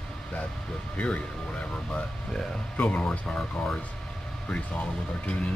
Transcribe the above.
that period or whatever. But yeah, 1200 horsepower car is pretty solid with our tuning.